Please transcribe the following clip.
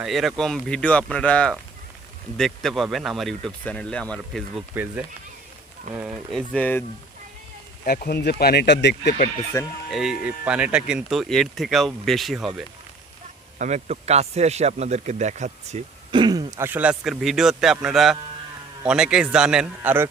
এরকম ভিডিও আপনারা দেখতে পাবেন আমার ইউটিউব চ্যানেলে, আমার ফেসবুক পেজে। এই যে এখন যে পানিটা দেখতে পারতেছেন, এই পানিটা কিন্তু এর থেকেও বেশি হবে। আমি একটু কাছে এসে আপনাদেরকে দেখাচ্ছি। আসলে আজকের ভিডিওতে আপনারা অনেকেই জানেন, আরও।